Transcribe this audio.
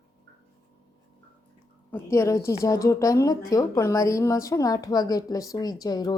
અત્યારે હજી ઝાઝો ટાઈમ નથી થયો, પણ મારી ઈમાં છે ને 8 વાગે એટલે સૂઈ જાય રોજ.